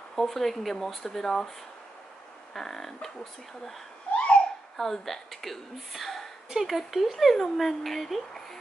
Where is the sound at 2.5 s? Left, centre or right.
Centre.